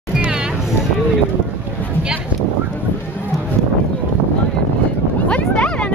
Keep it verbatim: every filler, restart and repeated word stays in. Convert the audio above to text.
Yeah. What's that?